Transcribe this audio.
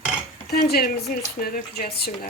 Tenceremizin üstüne dökeceğiz şimdi.